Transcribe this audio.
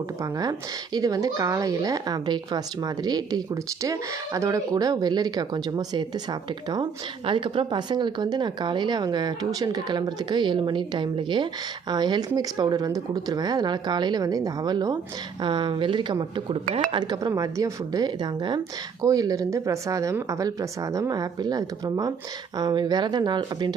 போட்டுப்பாங்க. இது வந்து காலையில் பிரேக்ஃபாஸ்ட் மாதிரி டீ குடிச்சிட்டு அதோட கூட வெள்ளரிக்காய் கொஞ்சமாக சேர்த்து சாப்பிட்டுக்கிட்டோம். அதுக்கப்புறம் பசங்களுக்கு வந்து நான் காலையில் அவங்க டியூஷனுக்கு கிளம்புறதுக்கு 7 மணி டைம்லேயே health mix powder வந்து கொடுத்துருவேன். அதனால் காலையில் வந்து இந்த அவலும் வெள்ளரிக்காய் மட்டும் கொடுப்பேன். அதுக்கப்புறம் மதியம் ஃபுட்டு இதாங்க. கோயிலிருந்து பிரசாதம், அவல் பிரசாதம், ஆப்பிள், அதுக்கப்புறமா விரத நாள் அப்படின்ற.